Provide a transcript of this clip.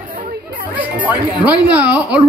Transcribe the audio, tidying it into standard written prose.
Right now,